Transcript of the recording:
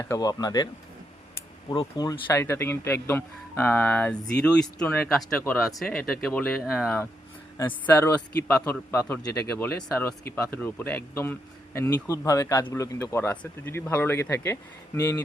দেখাবো আপনাদের। পুরো ফুল শাড়িটাতে কিন্তু একদম জিরো স্টোনের কাজটা করা আছে। এটাকে বলে সারোয়াস্কি পাথর যেটাকে বলে, সারোয়াস্কি পাথরের উপরে একদম নিখুঁতভাবে কাজগুলো কিন্তু করা আছে। তো যদি ভালো লেগে থাকে নিয়ে।